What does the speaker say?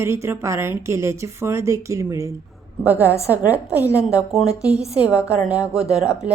चरित्र पारायण केल्याचे फळ देखील मिळेल. बघा, सगळ्यात पहिल्यांदा कोणतीही सेवा करण्याअगोदर आपल्या.